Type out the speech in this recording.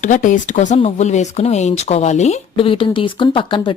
Taste కోసం నువ్వులు వేసుకుని వేయించుకోవాలి. ఇప్పుడు వీటిని తీసుకుని పక్కన.